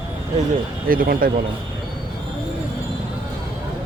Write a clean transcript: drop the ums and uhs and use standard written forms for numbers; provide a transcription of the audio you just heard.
এই যে এই দোকানটাই বলেন।